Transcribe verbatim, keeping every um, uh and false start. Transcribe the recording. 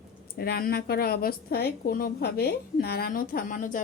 রান্না করা অবস্থায় কোনোভাবে নাড়ানো থামানো যাবে।